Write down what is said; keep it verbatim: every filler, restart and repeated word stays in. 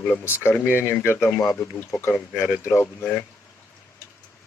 Problemu z karmieniem, wiadomo, aby był pokarm w miarę drobny.